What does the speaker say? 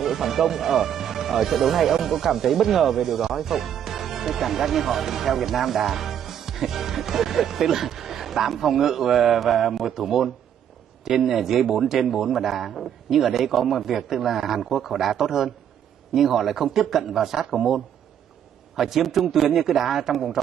Ngự phản công ở trận đấu này, ông có cảm thấy bất ngờ về điều đó hay không? Tôi cảm giác như họ theo Việt Nam đá. Tức là 8 phòng ngự và một thủ môn, trên dưới 4 trên 4 mà đá. Nhưng ở đây có một việc tức là Hàn Quốc họ đá tốt hơn, nhưng họ lại không tiếp cận vào sát cầu môn. Họ chiếm trung tuyến nhưng cứ đá trong vòng tròn.